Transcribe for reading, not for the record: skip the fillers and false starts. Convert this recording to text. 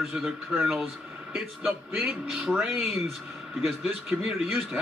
Or the Colonels. It's the big trains, because this community used to